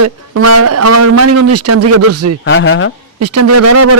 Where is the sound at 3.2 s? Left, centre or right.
Right.